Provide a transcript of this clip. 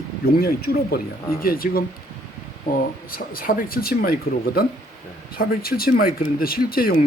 용량이 줄어버려요. 이게 지금 470 마이크로거든. 470 마이크로인데 실제 용량.